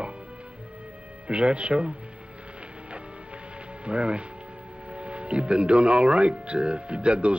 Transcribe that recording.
Is that so? Really? You've been doing all right. If you dug those